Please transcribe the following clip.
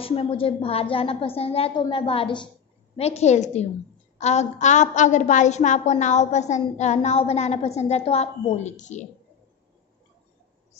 में मुझे बाहर जाना पसंद है तो मैं बारिश में खेलती हूँ। आप अगर बारिश में आपको नाव बनाना पसंद है तो आप वो लिखिए।